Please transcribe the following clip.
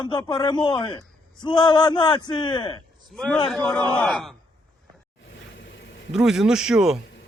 До перемоги! Слава нації! Смерть ворогам! Друзі, ну що,